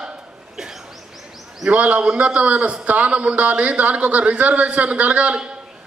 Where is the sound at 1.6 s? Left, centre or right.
Right.